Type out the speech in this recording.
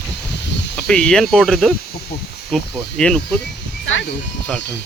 ಅಪ್ಪ, ಏನು ಪೌಡ್ರ್ ಇದು? ಉಪ್ಪು. ಉಪ್ಪು. ಏನು ಉಪ್ಪು? ಸಾಲ್ಟ್.